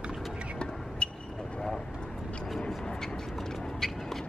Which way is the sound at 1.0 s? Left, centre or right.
Left.